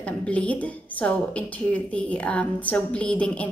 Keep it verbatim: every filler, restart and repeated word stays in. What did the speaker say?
Bleed, so into the um, so bleeding.